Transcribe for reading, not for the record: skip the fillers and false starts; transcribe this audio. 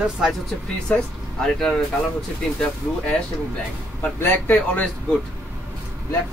Size হচ্ছে free size, আর এটার colour হচ্ছে তিনটা, ব্লু, অ্যাশ এবং black. But ব্ল্যাকটাই always good, black.